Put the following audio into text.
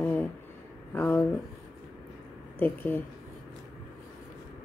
है। और देखिए।